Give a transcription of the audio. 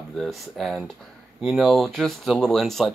This, and you know, just a little insight.